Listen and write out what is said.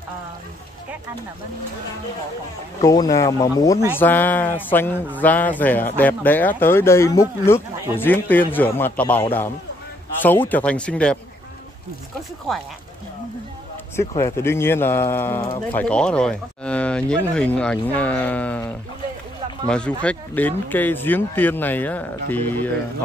Các anh ở bên bộ phận Cô nào mà muốn da xanh, da rẻ, đẹp đẽ tới đây múc nước của giếng tiên rửa mặt là bảo đảm xấu trở thành xinh đẹp. Có sức khỏe. Sức khỏe thì đương nhiên là phải có rồi. Những hình ảnh mà du khách đến cái giếng tiên này á, thì.